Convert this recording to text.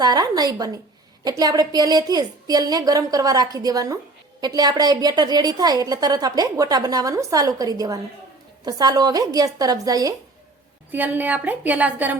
સારા નહીં બને. એટલે આપણે પહેલેથી જ તેલને ગરમ કરવા રાખી દેવાનું. એટલે આપણે બેટર રેડી થાય એટલે તરત આપણે ગોટા બનાવવાનું ચાલુ કરી દેવાનું. તો ચાલો, હવે ગેસ તરફ જઈએ. તેલને આપણે પહેલાં જ ગરમ.